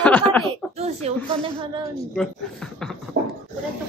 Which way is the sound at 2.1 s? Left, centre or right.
Centre.